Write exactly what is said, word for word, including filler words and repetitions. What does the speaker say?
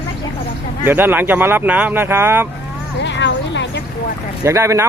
เดี๋ยวด้านหลังจะมารับน้ำนะครับ เอาอีหลายจะปวด อยากได้เป็นน้ำ